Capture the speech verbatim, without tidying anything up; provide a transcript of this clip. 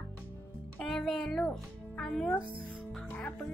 Ewelu, Amos.